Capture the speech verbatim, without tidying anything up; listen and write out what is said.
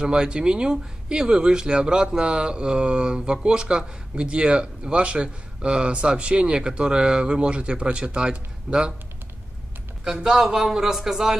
Нажимаете меню, и вы вышли обратно э, в окошко, где ваши э, сообщения, которые вы можете прочитать, да. Когда вам рассказали